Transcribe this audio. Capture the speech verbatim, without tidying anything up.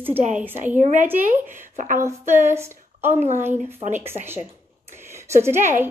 Today. So are you ready for our first online phonics session? So today